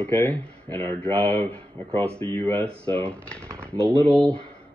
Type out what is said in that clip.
Okay, and our drive across the US. So I'm a little